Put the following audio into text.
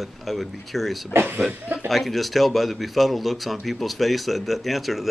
I would be curious about. But I can just tell by the befuddled looks on people's face that the answer to